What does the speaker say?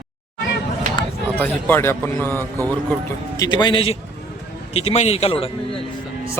आता ही पाडी आपण कव्हर करतोय. किती महिन्याची कालवड आहे?